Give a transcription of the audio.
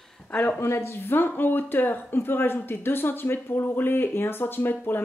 Alors on a dit 20 en hauteur, on peut rajouter 2 cm pour l'ourlet et 1 cm pour la